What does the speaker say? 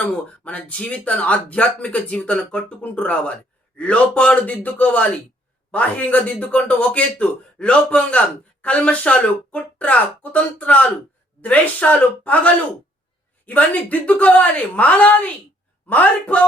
మన జీవితాన్ని, ఆధ్యాత్మిక జీవితాన్ని కట్టుకుంటూ రావాలి. లోపాలు దిద్దుకోవాలి. బాహ్యంగా దిద్దుకుంటూ ఒక ఎత్తు, లోపంగా కల్మషాలు, కుట్ర, కుతంత్రాలు, ద్వేషాలు, పగలు ఇవన్నీ దిద్దుకోవాలి, మానాలి, మారిపోవాలి.